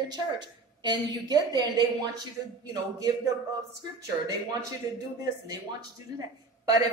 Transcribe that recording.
Church. And you get there and they want you to, give the scripture. They want you to do this and they want you to do that. But if